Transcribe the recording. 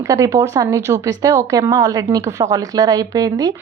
ఇంకా రిపోర్ట్స్ అన్నీ చూపిస్తే ఓకే అమ్మ ఆల్రెడీ నీకు ఫాలిక్యులర్ అయిపోయింది.